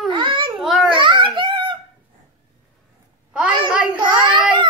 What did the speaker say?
Hi, hi, hi.